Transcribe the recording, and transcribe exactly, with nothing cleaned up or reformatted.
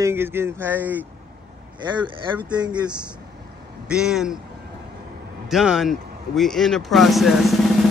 Is getting paid. Every, everything is being done. We in the process.